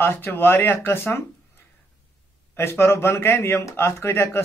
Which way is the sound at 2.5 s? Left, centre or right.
Left.